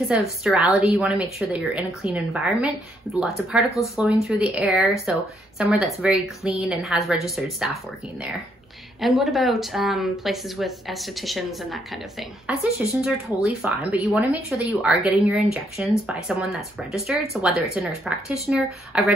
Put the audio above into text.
Because of sterility, you want to make sure that you're in a clean environment, lots of particles flowing through the air, so somewhere that's very clean and has registered staff working there. And what about places with estheticians and that kind of thing? Estheticians are totally fine, but you want to make sure that you are getting your injections by someone that's registered. So whether it's a nurse practitioner, a